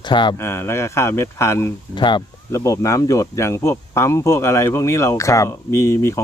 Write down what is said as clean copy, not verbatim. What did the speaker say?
ครับ แล้วก็ค่าเม็ดพันธุ์ ครับ ระบบน้ำหยดอย่างพวกปั๊มพวกอะไรพวกนี้เราก็ ครับ มีของ